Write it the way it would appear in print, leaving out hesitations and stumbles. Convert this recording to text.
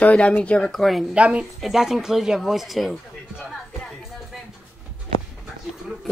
So that means you're recording. That means that includes your voice too.